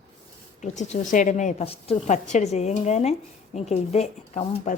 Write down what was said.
రుచి చూసేయడమే ఫస్ట్ పచ్చడి చేయంగానే ఇంకా ఇదే కంపల్సరీ.